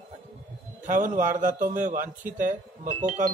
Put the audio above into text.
58 वारदातों में वांछित है। मकोका।